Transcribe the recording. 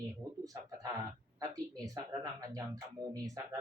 hotu sabbadā. Natthi me saraṇaṃ aññaṃ, dhammo me saraṇaṃ